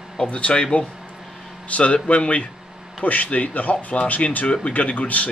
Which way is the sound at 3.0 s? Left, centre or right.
Left.